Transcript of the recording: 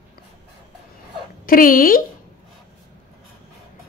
3.